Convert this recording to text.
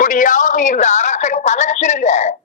எப்படியாவது இந்த அரசை கலைச்சிருங்க.